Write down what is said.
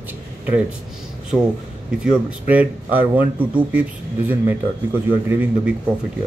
trades. So if your spread are 1 to 2 pips, doesn't matter, because you are grabbing the big profit here.